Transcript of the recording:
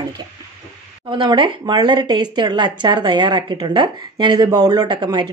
കാണിക്കാം. അപ്പോൾ നമ്മുടെ വളരെ ടേസ്റ്റിയുള്ള അച്ചാർ തയ്യാറാക്കിയിട്ടുണ്ട്. ഞാനിത് ബൗളിലോട്ടൊക്കെ മാറ്റി.